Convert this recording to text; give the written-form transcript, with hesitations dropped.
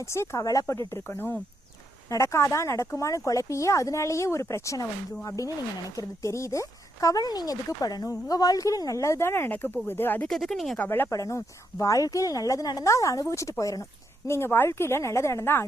கவலைப்பட்டுட்டு இருக்கணும், நடக்காதா நடக்குமான்னு குழப்பியே அதனாலேயே ஒரு பிரச்சனை வந்துடும் அப்படின்னு நீங்கள் நினைக்கிறது தெரியுது. கவலை நீங்கள் எதுக்கு படணும்? உங்கள் வாழ்க்கையில் நல்லது தானே நடக்க போகுது, அதுக்கு எதுக்கு நீங்கள் கவலைப்படணும்? வாழ்க்கையில் நல்லது நடந்தால் அதை அனுபவிச்சுட்டு போயிடணும். நீங்கள் வாழ்க்கையில் நல்லது நடந்தால்